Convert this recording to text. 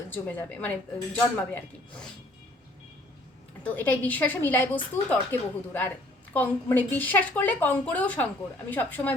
জমে যাবে, মানে জন্মাবে আর কি। তো এটাই, বিশ্বাসে মিলায় বস্তু, তর্কে বহুদূর। আর মানে বিশ্বাস করলে কঙ্করেও শঙ্কর, আমি সবসময়।